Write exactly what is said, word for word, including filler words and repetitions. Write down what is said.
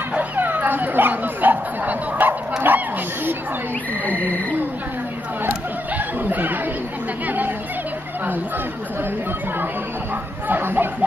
Lähtönumerossa sata kahdeksankymmentäyhdeksän Valmistautuu sata yhdeksänkymmentäneljä, sata.